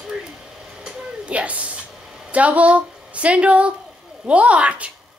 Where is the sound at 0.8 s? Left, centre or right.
Centre.